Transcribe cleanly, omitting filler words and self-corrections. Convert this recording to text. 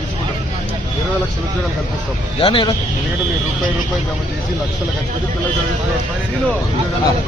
20 లక్షల ఉద్యోగాలు కల్పిస్తాం. ఎందుకంటే మీరు రూపాయి రూపాయి జమ చేసి లక్షలు ఖర్చు పెట్టి పిల్లలు చదివిస్తున్నారు. ఉద్యోగాలు.